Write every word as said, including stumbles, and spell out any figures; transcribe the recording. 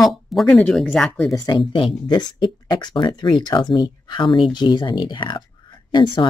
Well, we're gonna do exactly the same thing. This exponent three tells me how many G's I need to have. And so